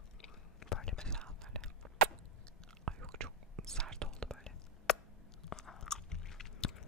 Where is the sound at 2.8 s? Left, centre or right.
Right.